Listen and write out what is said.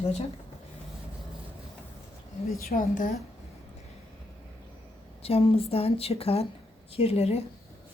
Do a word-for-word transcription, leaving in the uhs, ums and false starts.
Olacak. Evet, şu anda camımızdan çıkan kirleri.